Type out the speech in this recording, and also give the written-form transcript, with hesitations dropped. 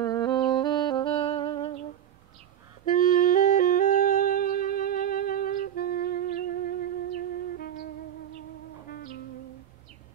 (no speech)